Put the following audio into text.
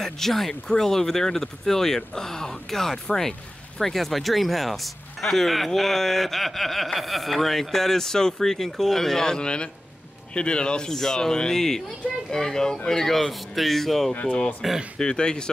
That giant grill over there into the pavilion. Oh God, Frank. Frank has my dream house. Dude, what? Frank, that is so freaking cool, man. That is awesome, isn't it? He did an awesome job, man. So neat. There you go. Way to go, Steve. So cool. Awesome. Dude, thank you so